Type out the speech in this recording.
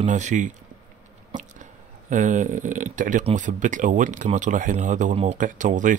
في التعليق المثبت الأول. كما تلاحظون هذا هو الموقع توظيف.